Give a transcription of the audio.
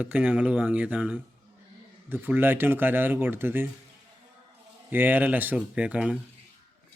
ഇതൊക്കെ ഞങ്ങൾ വാങ്ങിയതാണ്. ഇത് ഫുള്ളായിട്ടാണ് കരാറ് കൊടുത്തത് 7.5 ലക്ഷം ഉറുപ്പ്യക്കാണ്.